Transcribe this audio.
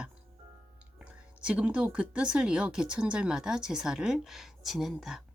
지금도 그 뜻을 이어 개천절마다 제사를 지낸다.